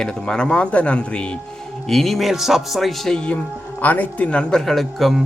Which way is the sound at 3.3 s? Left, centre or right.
Left.